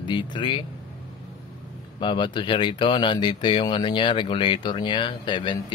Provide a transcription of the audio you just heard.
D3. Babato siya rito. Nandito yung ano niya, regulator niya, 70.